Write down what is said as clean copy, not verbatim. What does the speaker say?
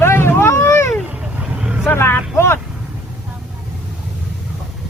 เลยโอ้ย สลาดโพด